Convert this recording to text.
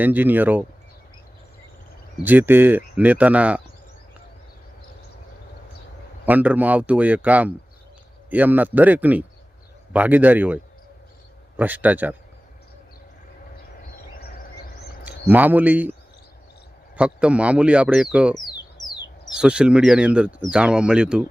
એન્જિનિયરો, જે તે નેતાના અંડરમાં આવતું હોય એ કામ, એમના દરેકની ભાગીદારી હોય ભ્રષ્ટાચાર. મામૂલી, ફક્ત મામૂલી આપણે એક સોશિયલ મીડિયાની અંદર જાણવા મળ્યું હતું.